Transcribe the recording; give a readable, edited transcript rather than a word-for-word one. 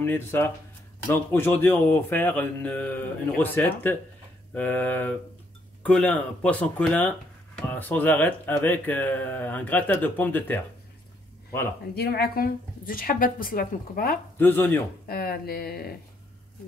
Tout ça. Donc aujourd'hui, on va vous faire une recette colin, poisson colin sans arête avec un gratin de pommes de terre. Voilà. نديرو معاكم زوج حبات بصلات كبار. Deux oignons.